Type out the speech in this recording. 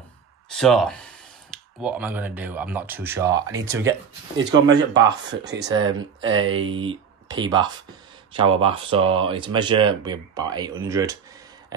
So, what am I going to do? I'm not too sure. I need to go measure bath. It's a pee bath, shower bath. So I need to measure, it'll be about 800.